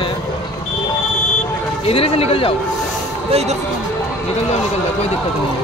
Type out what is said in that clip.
इधर से निकल जाओ, इधर से निकल जाओ, निकल जाओ, कोई दिक्कत नहीं है।